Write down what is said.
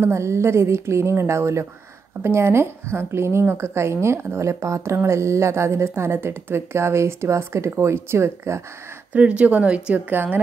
നല്ല രീതിയിൽ ക്ലീനിങ് ഉണ്ടാവുമല്ലോ. അപ്പം ഞാൻ ക്ലീനിങ് ഒക്കെ കഴിഞ്ഞ് അതുപോലെ പാത്രങ്ങളെല്ലാം അതിന്റെ സ്ഥാനത്ത് എടുത്ത് വെക്കുക, വേസ്റ്റ് ബാസ്ക്കറ്റൊക്കെ ഒഴിച്ച് വെക്കുക, ഫ്രിഡ്ജൊക്കെ ഒന്ന് ഒഴിച്ച് വെക്കുക. അങ്ങനെ.